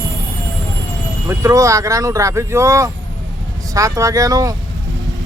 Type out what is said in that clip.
મિત્રો, આગ્રાનું ટ્રાફિક જો 7 વાગ્યાનું.